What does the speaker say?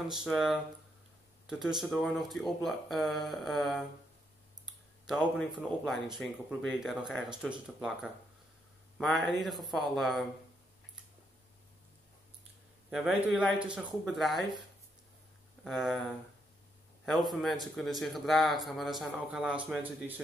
Ergens ertussendoor nog de opening van de opleidingswinkel probeer ik daar nog ergens tussen te plakken. Maar in ieder geval, ja, Weet hoe je lijdt is een goed bedrijf. Heel veel mensen kunnen zich gedragen, maar er zijn ook helaas mensen die